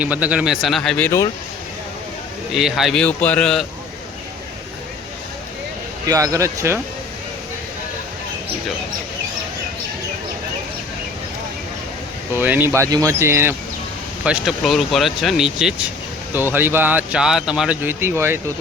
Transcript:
Himmatnagar Mehsana highway road, એ highway ઉપર ત્યાં આગળ જ છે. જો, તો એની બાજુમાં છે, ફર્સ્ટ ફ્લોર ઉપર જ છે, નીચે જ. તો હરીબા ચા તમારે જોઈતી હોય તો.